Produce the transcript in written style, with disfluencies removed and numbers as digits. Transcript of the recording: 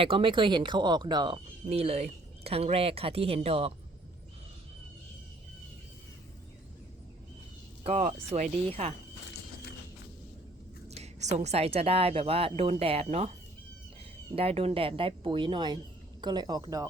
แต่ก็ไม่เคยเห็นเขาออกดอกนี่เลย ครั้งแรกค่ะที่เห็นดอก ก็สวยดีค่ะ สงสัยจะได้แบบว่าโดนแดดเนาะ ได้โดนแดดได้ปุ๋ยหน่อย ก็เลยออกดอก